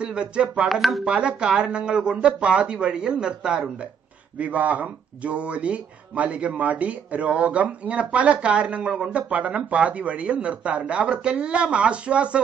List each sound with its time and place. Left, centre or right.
0.0 s speech: centre
0.7 s speech: centre
1.0 s speech: right
4.4 s speech: right